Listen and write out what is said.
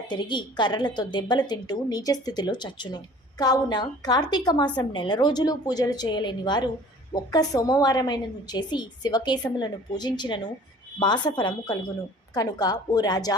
తిరిగి కర్రలతో దెబ్బలు తింటూ నీచస్థితిలో చచ్చును. కావున కార్తీక మాసం నెల రోజులు పూజలు చేయలేని వారు ఒక్క సోమవారమైనను చేసి శివకేశములను పూజించినను మాసఫలము కలుగును. కనుక ఓ రాజా!